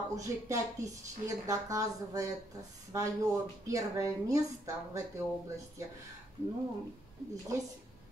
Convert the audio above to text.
Уже 5000 лет доказывает свое первое место в этой области. Ну, здесь.